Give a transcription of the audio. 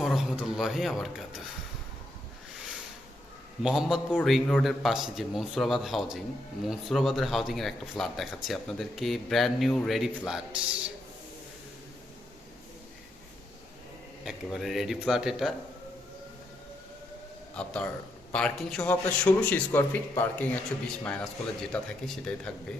রহমতুল্লাহি আবরকাত। মোহাম্মদপুর রিং রোডের পাশে যে মনসুরাবাদ হাউজিং, মনসুরাবাদের হাউজিংয়ের একটা ফ্ল্যাট দেখাচ্ছি আপনাদেরকে। Brand new ready flat, একেবারে রেডি ফ্ল্যাট এটা। আপনার পার্কিং সহ আপনার 1600 square feet, parking 120 minus করলে যেটা থাকে সেটাই থাকবে।